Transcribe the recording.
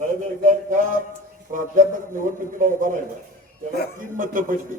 साहेब, एकदा एका प्राध्यापक निवडणुकीला उभा राहिला, त्याला 3 मतं पडली.